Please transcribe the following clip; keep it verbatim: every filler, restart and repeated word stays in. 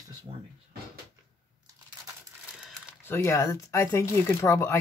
This morning. So yeah, I think you could probably, I